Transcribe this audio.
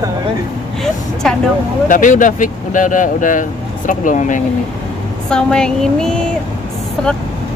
Canda mulu. Tapi udah fix, udah sreg belum sama yang ini? Sama yang ini sreg.